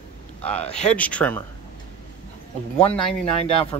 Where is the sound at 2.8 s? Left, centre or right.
Left.